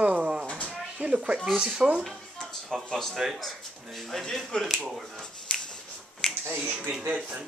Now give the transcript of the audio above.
Oh, you look quite beautiful. It's 8:30 in the evening. I did put it forward now. Hey, you should be in bed, son.